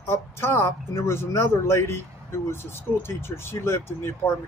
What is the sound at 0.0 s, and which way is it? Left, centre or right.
Speech, left.